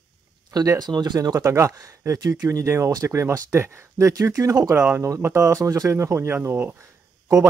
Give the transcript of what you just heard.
それで、その女性の方が、救急に電話をしてくれまして、で、救急の方から、またその女性の方に、交番